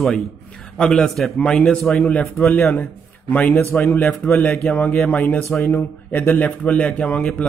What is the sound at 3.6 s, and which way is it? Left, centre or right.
Speech, left.